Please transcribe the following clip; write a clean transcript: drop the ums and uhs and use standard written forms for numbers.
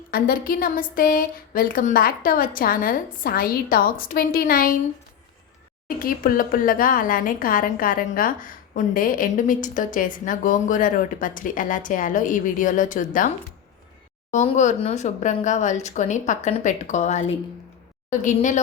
అందరికీ నమస్తే. Welcome back to our channel Sai Talks 29. పుల్ల పుల్లగా అలానే కారం కారంగా ఉండే ఎండుమిర్చితో చేసిన గోంగూర రోటి పచ్చడి ఎలా చేయాలో ఈ వీడియోలో చూద్దాం. గోంగూరను శుభ్రంగా వలుచుకొని పక్కన పెట్టుకోవాలి. గిన్నెలో.